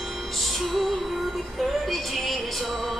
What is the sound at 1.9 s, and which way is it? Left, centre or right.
Music, centre.